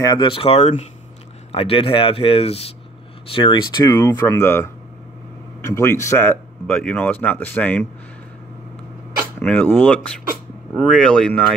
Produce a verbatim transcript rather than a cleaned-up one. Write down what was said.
Had this card. I did have his Series two from the complete set, but you know, it's not the same. I mean, it looks really nice.